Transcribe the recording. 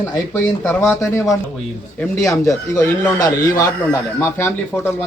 అయిపోయిన తర్వాతనే వాడు ఎండి అంజద్ ఇగో ఇంట్లో ఉండాలి, ఈ వార్డులో ఉండాలి. మా ఫ్యామిలీ ఫోటోలు.